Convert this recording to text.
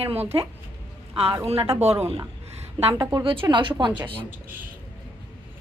এর মধ্যে, আর ওড়নাটা বড় ওড়না। দামটা পড়বে হচ্ছে 950। 50।